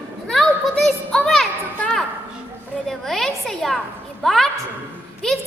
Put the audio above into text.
Гнав кудись овець отару. Придивився я і бачу, вівці.